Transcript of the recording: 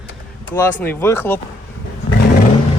Класний вихлоп.